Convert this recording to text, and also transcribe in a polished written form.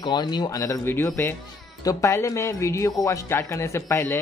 और new another video पे। तो पहले मैं वीडियो को स्टार्ट करने से पहले।